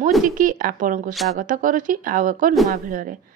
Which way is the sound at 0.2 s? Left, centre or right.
Right.